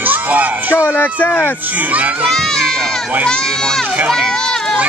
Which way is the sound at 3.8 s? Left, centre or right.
Centre.